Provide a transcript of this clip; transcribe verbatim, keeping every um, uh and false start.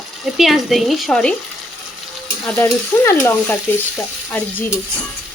পেঁয়াজ দেইনি, সরি, আদা রসুন আর লঙ্কার পেস্টটা আর জিরে।